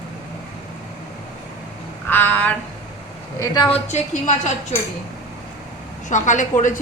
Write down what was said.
আর এটা হচ্ছে কিমা চচ্চড়ি, সকালে করেছি।